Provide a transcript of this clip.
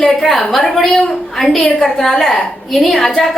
மறுபடியும் அண்டி இருக்கிறதுனால இனி அஜாக்கிரதை.